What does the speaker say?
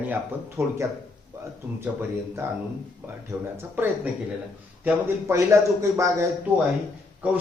आपण थोडक्यात तुमच्यापर्यंत आणून ठेवण्याचा प्रयत्न केलेला आहे. त्यामधील पहिला जो काही भाग आहे तो आहे.